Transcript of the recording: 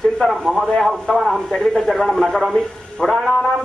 चिन्तनं महोदयः उक्तवान्, अहं चर्वितचर्वणं न करोमि। पुराणानां।